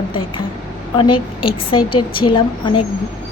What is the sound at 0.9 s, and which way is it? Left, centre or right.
A woman's voice, left.